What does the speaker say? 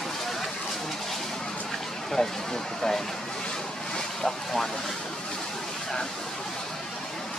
តែតែដោះស្វា។